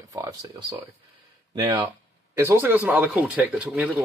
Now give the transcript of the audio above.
5C or so. Now, it's also got some other cool tech that took me a little